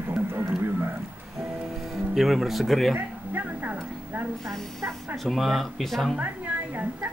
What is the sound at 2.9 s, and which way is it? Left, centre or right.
A woman's voice, right.